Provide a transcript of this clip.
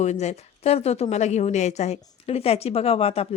होऊन जाईल. तर तो तुम्हाला घेऊन यायचा आहे आणि त्याची बघा वात आपल्या.